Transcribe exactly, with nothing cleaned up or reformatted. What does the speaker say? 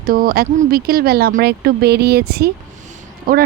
তো এখন বিকেলবেলা আমরা একটু বেরিয়েছি। ওরা।